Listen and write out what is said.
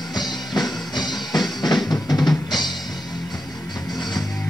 (no speech)